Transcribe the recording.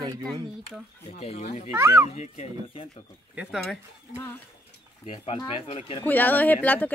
Es que Juni sí que yo siento. Esta vez. No. 10 pa'l peso le quiere. Cuidado ese plato que.